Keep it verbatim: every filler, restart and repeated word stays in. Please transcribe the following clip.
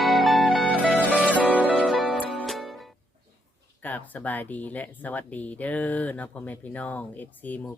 กราบสบายดีและสวัสดีเด้อเนาะพ่อแม่พี่น้อง FC หมู่